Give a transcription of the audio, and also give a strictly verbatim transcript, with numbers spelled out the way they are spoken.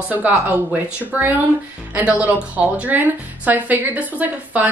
Also got a witch broom and a little cauldron. So I figured this was like a fun